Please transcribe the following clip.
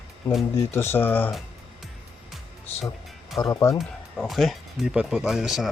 Nandito sa harapan. Okay, lipat po tayo sa